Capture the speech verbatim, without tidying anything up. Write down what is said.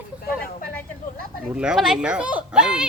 ปลาไหลปลาไหลจะหลุดแล้ว หลุดแล้วหลุดแล้วเอา